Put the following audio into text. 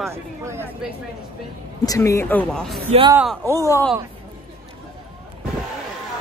To meet Olaf. Yeah, Olaf.